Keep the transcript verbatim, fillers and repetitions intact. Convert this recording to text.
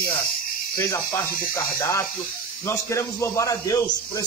Fez a parte do cardápio. Nós queremos louvar a Deus por esse